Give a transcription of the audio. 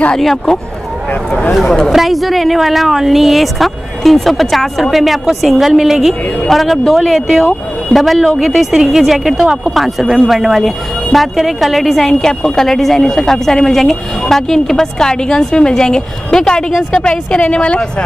दिखा रही हूँ आपको। प्राइस जो रहने वाला है ओनली ये इसका 350 रुपये में आपको सिंगल मिलेगी, और अगर दो लेते हो, डबल लोगे तो इस तरीके की जैकेट तो आपको 500 रुपये में पड़ने वाली है। बात करें कलर डिज़ाइन की, आपको कलर डिज़ाइन इसमें काफ़ी सारे मिल जाएंगे। बाकी इनके पास कार्डिगन्स भी मिल जाएंगे। ये कार्डिगन्स का प्राइस क्या रहने वाला है?